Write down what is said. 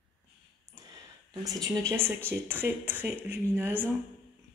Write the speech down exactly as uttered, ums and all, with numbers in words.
Donc c'est une pièce qui est très très lumineuse.